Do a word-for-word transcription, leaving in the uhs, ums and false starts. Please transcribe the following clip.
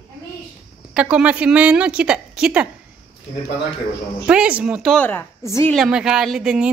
Εμείς. Κακομαθημένο, κοίτα, κοίτα. Είναι πανάκριβος όμως. Πες μου τώρα, ζήλια μεγάλη δεν είναι.